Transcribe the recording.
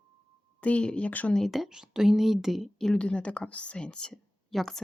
Ти, якщо не йдеш, то й не йди. І людина така: в сенсі, як це?